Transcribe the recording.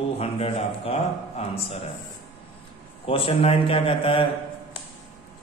200 आपका आंसर है। क्वेश्चन 9 क्या कहता है?